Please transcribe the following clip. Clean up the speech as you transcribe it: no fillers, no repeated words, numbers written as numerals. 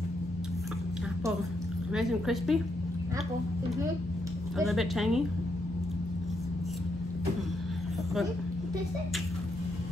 Apple. Nice and crispy. Apple. A little bit tangy. Good. Taste it.